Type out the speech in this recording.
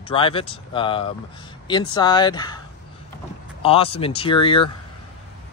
Drive it. Inside, awesome interior.